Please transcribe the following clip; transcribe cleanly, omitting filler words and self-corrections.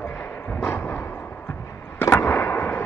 (no speech)